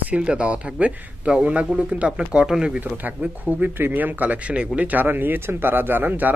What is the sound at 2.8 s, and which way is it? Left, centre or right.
Speech, right.